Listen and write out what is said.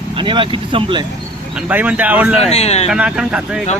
आणि हे बघ किती संपलंय. आणि भाई म्हणते आवडलं नाही, कणाकण खातोय.